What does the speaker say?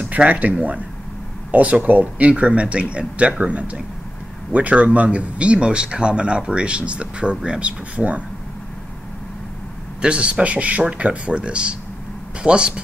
Subtracting 1, also called incrementing and decrementing, which are among the most common operations that programs perform. There's a special shortcut for this. Plus